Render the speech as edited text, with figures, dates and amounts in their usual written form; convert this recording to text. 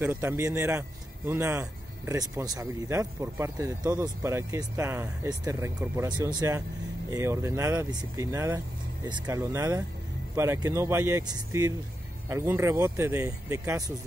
Pero también era una responsabilidad por parte de todos para que esta reincorporación sea ordenada, disciplinada, escalonada, para que no vaya a existir algún rebote de casos.